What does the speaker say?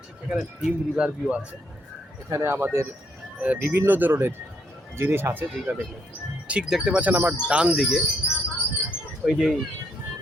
ঠিক এখানে ডিম রিভার ভিউ আছে। এখানে আমাদের বিভিন্ন ধরনের জিনিস আছে যেটা দেখলেন। ঠিক দেখতে পাচ্ছেন আমার ডান দিকে ওই যে।